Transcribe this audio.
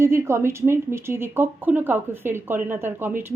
দিদির কমিটমেন্ট, মিষ্টি দিদি কখনো কাউকে ফেল করে না তার কমিটমেন্ট।